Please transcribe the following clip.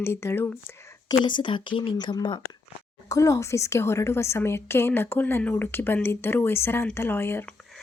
ಎಂದಿದ್ದಳು ಕೆಲಸದಾಕೆ ನಿಂಗಮ್ಮ. ನಕುಲ್ ಆಫೀಸಿಗೆ ಹೊರಡುವ ಸಮಯಕ್ಕೆ ನಕುಲ್ನನ್ನು ಹುಡುಕಿ ಬಂದಿದ್ದರು ಹೆಸರಾಂತ ಲಾಯರ್.